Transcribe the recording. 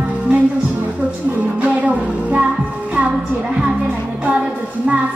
맨정신에도 충분히 외로우니까 가위질하게 날 내버려두지 마.